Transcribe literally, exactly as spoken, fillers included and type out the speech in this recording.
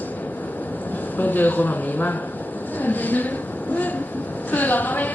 ต้องเจอคนแบบนี้บ้าง คือเราก็ไม่